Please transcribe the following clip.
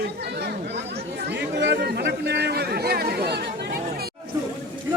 నీకు కాదు, మనకు న్యాయం అది.